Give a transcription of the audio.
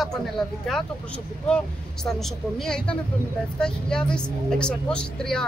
Πανελλαδικά το προσωπικό στα νοσοκομεία ήταν 77.630.